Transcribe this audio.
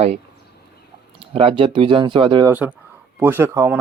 आहे. राज्यात विजांसह वादळी पावसाला पोषक हवामान.